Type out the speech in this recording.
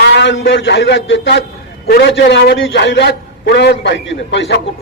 पानभर जाहिरात देतात. कोणाच्या नावाने जाहिरात कोणालाच माहिती नाही. पैसा कुठून?